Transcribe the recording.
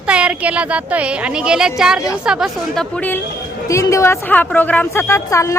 तयार केला जातोय आणि गेल्या 4 दिवसापासून तर पुढील 3 दिवस हा प्रोग्राम सतत चालणार.